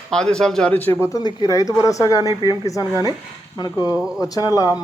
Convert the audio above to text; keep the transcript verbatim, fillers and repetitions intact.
ఆదేశాలు జారీ చేయబోతుంది. ఈ రైతు భరోసా కానీ, పిఎం కిసాన్ కానీ మనకు వచ్చే నెల.